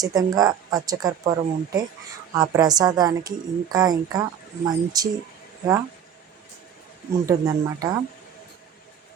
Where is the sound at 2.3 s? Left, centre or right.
Centre.